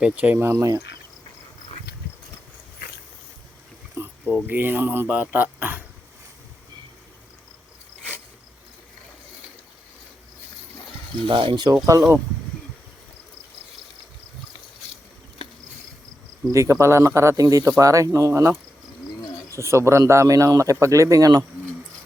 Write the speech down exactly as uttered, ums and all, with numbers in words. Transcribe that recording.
Pechay mamaya. Pogi ng mga bata. Ang daing sukal oh. Hindi ka pala nakarating dito pare nung ano. Hindi nga eh. So, sobrang dami nang nakipaglibing ano. Mm.